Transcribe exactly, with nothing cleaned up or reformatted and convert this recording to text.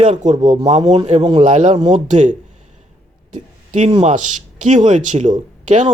করব মামুন এবং লায়লার মধ্যে তিন মাস কি হয়েছিল, কেন।